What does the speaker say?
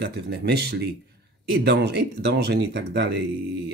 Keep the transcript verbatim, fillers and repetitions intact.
Negatywnych myśli i, dąż, i dążeń i tak dalej.